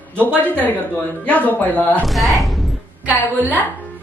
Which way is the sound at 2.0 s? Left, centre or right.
Centre.